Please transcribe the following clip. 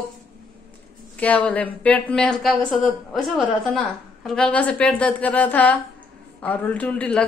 क्या बोले, पेट में हल्का हल्का सा दर्द वैसे हो रहा था ना, हल्का हल्का से पेट दर्द कर रहा था और उल्टी उल्टी लग।